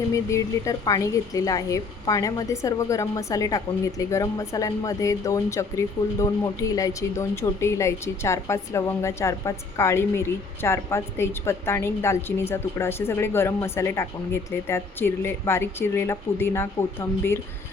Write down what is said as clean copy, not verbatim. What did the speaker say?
मी 1.5 litre पाणी घेतलेलं आहे. पाण्यामध्ये सर्व गरम मसाले टाकून घेतले. गरम मसाल्यांमध्ये 2 चक्रीफूल, 2 मोठी इलायची, 2 छोटी इलायची, 4-5 लवंगा, 4-5 काळी मिरी, 4-5 तेजपत्ता आणि एक दालचिनीचा तुकडा असे सगळे गरम मसाले टाकून घेतले. त्यात बारीक चिरलेला पुदिना, कोथिंबीर.